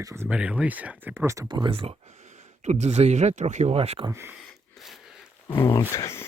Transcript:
Тут збереглися, це просто повезло. Тут заїжджати трохи важко. От.